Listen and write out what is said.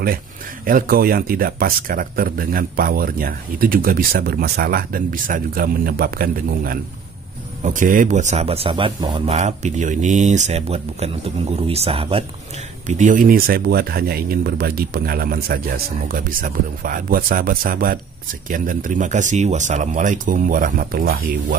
Oleh elko yang tidak pas karakter dengan powernya. Itu juga bisa bermasalah dan bisa juga menyebabkan dengungan. Oke, buat sahabat-sahabat, mohon maaf video ini saya buat bukan untuk menggurui sahabat. Video ini saya buat hanya ingin berbagi pengalaman saja. Semoga bisa bermanfaat buat sahabat-sahabat. Sekian dan terima kasih. Wassalamualaikum warahmatullahi wabarakatuh.